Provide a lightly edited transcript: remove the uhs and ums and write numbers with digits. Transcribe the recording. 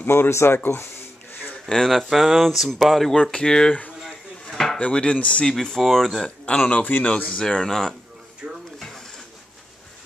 Motorcycle. And I found some body work here that we didn't see before that I don't know if he knows is there or not.